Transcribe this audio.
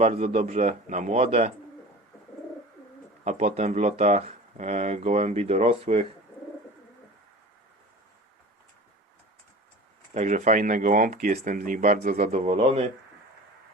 Bardzo dobrze na młode, a potem w lotach gołębi dorosłych. Także fajne gołąbki, jestem z nich bardzo zadowolony.